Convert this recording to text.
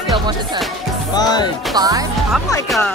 Scale 1 to 10. 5. 5? I'm like a